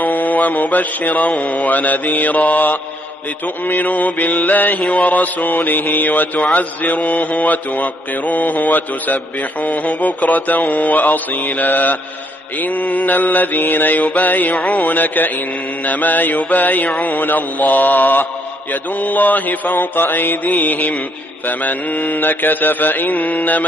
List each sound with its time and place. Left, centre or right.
0.0 s mantra: left
4.7 s mantra: centre
5.0 s mantra: left